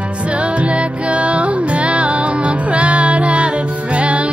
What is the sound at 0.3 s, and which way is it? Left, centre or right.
Music, right.